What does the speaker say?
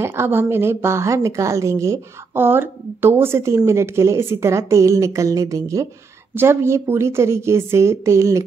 अब हम इन्हें बाहर निकाल देंगे और 2 से 3 मिनट के लिए इसी तरह तेल निकलने देंगे। जब ये पूरी तरीके से तेल